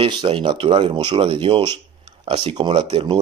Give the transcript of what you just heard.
Y natural hermosura de Dios, así como la ternura.